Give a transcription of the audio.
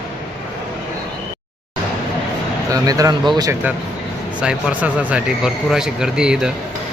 तर मित्रांनो, बघू शकतात, साई प्रसादासाठी भरपूर अशी गर्दी आहे इथं.